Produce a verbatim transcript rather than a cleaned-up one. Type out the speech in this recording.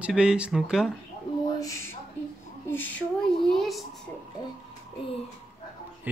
Тебя есть? Ну-ка. Еще есть. Э,